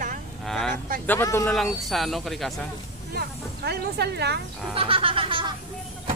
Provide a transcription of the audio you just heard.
Ah, dapat doon na lang sa ano, Kalikasan. Almusal lang. Ah.